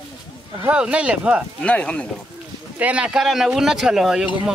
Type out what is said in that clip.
हो नहीं लेब? नहीं, हम नहीं लेबो। तेना कर न, उ न छलो एगो।